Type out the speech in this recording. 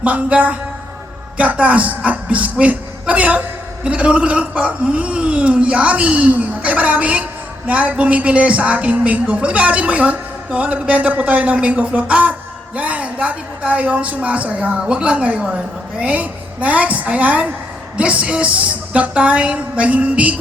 Mangga, gatas, at biskwit. Alam mo yun? Ganun, ganun, ganun pa. Yummy! Kaya maraming na bumibili sa aking mango float. Imagine mo yun, no? Nagbebenta po tayo ng mango float. At, yan, dati po tayong sumasayaw. Wag lang ngayon, okay? Next, ayan. This is the time na hindi